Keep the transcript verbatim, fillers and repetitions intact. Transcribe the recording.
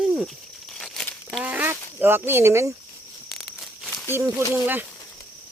ปาดดอกนี่นี่มัน กิมพูดนึงละ